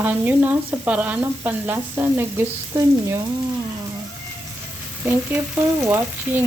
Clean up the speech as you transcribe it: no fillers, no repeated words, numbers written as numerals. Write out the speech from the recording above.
Nyo na sa paraan ng panlasa na gusto nyo. Thank you for watching.